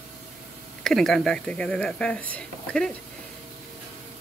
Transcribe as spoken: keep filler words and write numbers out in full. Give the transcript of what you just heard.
Couldn't have gone back together that fast, could it?